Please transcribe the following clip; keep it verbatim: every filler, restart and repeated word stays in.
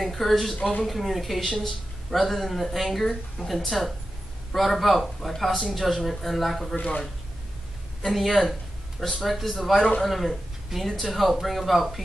Encourages open communications rather than the anger and contempt brought about by passing judgment and lack of regard. In the end, respect is the vital element needed to help bring about peace.